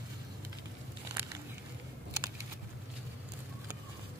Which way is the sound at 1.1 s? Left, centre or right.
Centre.